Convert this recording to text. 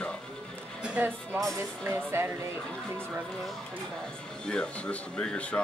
Shop. Does Small Business Saturday increase revenue for you guys? Yes, it's the biggest shop.